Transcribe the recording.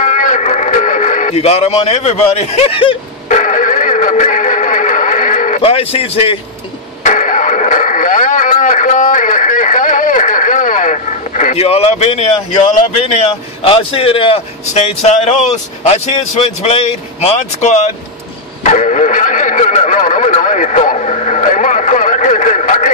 You got them on everybody. Bye, CC. You all up in here. You all up in here. I see you there. Stateside host. I see you, Switchblade. Mod Squad. I can't turn that on. I'm in the rainstorm. Hey, Mod Squad, I can't.